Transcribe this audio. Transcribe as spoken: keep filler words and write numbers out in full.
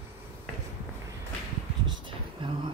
Just well.